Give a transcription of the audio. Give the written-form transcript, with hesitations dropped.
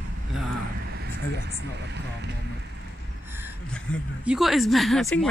Nah, that's not a calm moment. You got his thing.